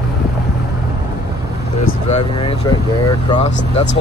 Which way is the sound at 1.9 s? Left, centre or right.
Centre.